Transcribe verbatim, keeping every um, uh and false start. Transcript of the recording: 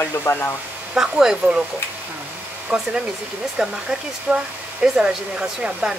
Liloba na parcours ya Evoloko concernant musique, est ce que amarkaki histoire, ezala génération ya bana?